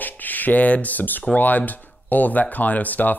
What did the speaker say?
Shared, subscribed, all of that kind of stuff.